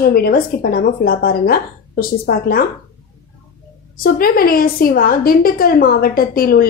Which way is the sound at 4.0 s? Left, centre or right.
Left.